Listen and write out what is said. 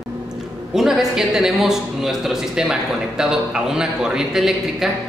Una vez que ya tenemos nuestro sistema conectado a una corriente eléctrica,